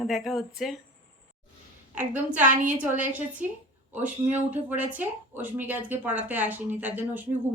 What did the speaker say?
দেখা হচ্ছে। একদম চা নিয়ে চলে এসেছি। অশ্মিও উঠে পড়েছে। অশ্মিকে আজকে পড়াতে আসেনি, তার জন্য অশ্মি ঘুম।